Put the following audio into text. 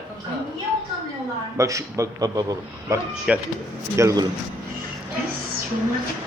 Ay niye utanıyorlar? Bak şu, bak bak bak bak. Bak gel. Gel gülüm. Biz romantik.